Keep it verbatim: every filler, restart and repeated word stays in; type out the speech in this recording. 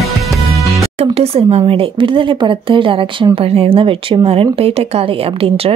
Welcome to cinema மேடை. விடுதலை படத்தை டைரக்ஷன் பண்ணியிருந்த வெற்றிமாறன் பேட்டைக்காளி அப்படின்ற